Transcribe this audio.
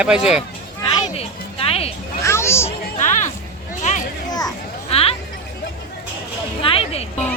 पाहिजे? काय ते काय? हा, काय? हा, काय ते?